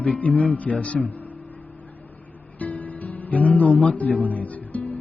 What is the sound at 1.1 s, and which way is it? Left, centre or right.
Music, left.